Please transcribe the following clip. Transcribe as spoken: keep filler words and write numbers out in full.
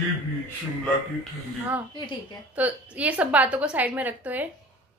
भी शिमला की ठंडी। हाँ। ये ठीक है। तो ये सब बातों को साइड में रखते हुए।